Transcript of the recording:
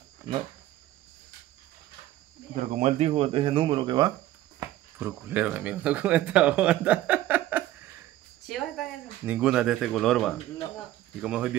No. Pero como él dijo ese número que va. Puro culero, amigo, con esta onda. Chivas están esas. Ninguna de este color va. No. Y como soy